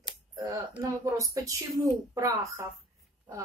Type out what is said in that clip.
На вопрос, почему Прахов